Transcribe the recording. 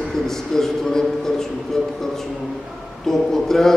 Да се каже, това не е похарчено, това е похарчено, толкова трябва.